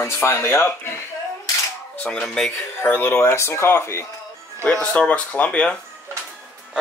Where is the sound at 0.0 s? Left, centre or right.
Left.